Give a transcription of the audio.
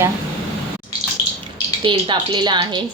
तेल तापलेलं आहे.